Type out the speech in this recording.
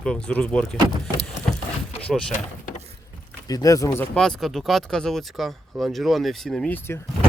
З розборки. Що ще? Під низом запаска, докатка заводська, лонжерони всі на місці.